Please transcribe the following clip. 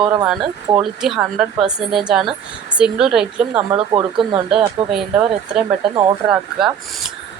കുറവാണ്. ക്വാളിറ്റി 100% ആണ്. സിംഗിൾ റേറ്റിലും നമ്മൾ കൊടുക്കുന്നുണ്ട്. അപ്പോൾ വേണ്ടവർ എത്രയും പെട്ടെന്ന് ഓർഡർ ആക്കുക.